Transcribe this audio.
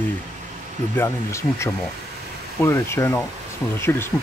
Ljubljani ne smučamo. Bolje rečeno, smo začeli smučati.